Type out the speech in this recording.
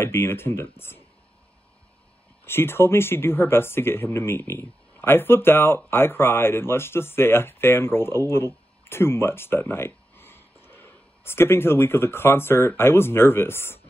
I'd be in attendance. She told me she'd do her best to get him to meet me. I flipped out, I cried, and let's just say I fangirled a little too much that night. Skipping to the week of the concert, I was nervous.